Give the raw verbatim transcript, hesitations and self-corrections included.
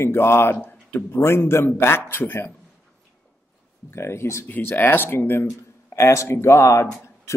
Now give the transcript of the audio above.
God to bring them back to him. Okay, he's, he's asking them, asking God to